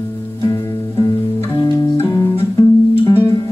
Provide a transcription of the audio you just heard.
(no speech)